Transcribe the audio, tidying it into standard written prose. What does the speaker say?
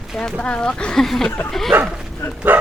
Pinapahawak.